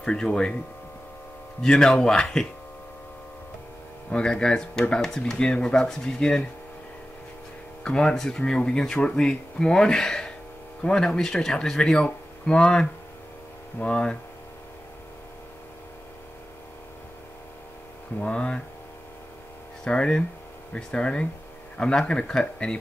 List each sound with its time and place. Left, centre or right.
0.0 s speech: centre
1.6 s speech: centre
4.1 s speech: centre
7.8 s speech: centre
18.2 s speech: centre
19.8 s speech: centre